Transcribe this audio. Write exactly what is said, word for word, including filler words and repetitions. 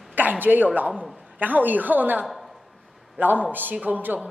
感觉有老母，然后以后呢，老母虚空中。